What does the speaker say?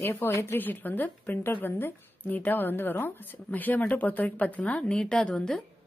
A4 A3 sheet வந்து print out வந்து நீட்டாக வந்து வரும். மெஷர்மெண்ட்டை பொறுத்த வரைக்கும் பார்த்தீங்கன்னா நீட்டாக அது வந்து.